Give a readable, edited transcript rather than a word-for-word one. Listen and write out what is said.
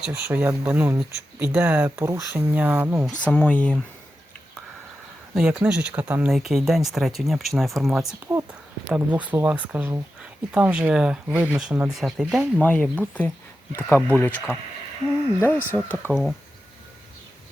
Що якби, ну, йде порушення, ну, самої. Ну, є книжечка там, на який день з третього дня починає формуватися плод, так в двох словах скажу. І там вже видно, що на 10-й день має бути така булечка. Десь от такого.